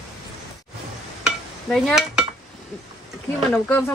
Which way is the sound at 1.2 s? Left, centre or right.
Centre.